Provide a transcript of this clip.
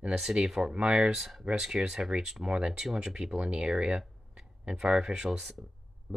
In the city of Fort Myers, rescuers have reached more than 200 people in the area, and fire officials